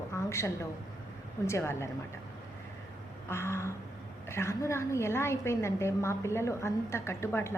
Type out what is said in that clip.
ఆంక్షల్లో ఉంచేవాళ్ళు అనమాట. రాను రాను ఎలా అయిపోయిందంటే మా పిల్లలు అంత కట్టుబాట్లు.